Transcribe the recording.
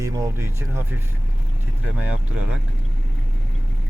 Olduğu için hafif titreme yaptırarak.